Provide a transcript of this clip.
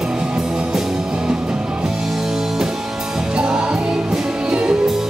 Darling, to you.